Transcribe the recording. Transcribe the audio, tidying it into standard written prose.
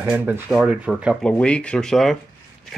Hadn't been started for a couple of weeks or so. It's